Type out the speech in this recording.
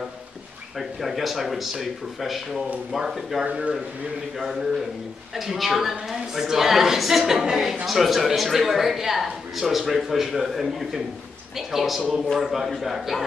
I guess I would say professional market gardener and community gardener and teacher. Agronomist. Agronomist. Yeah. So it's a great word, yeah. So it's a great pleasure to, and you can tell us a little more about your background.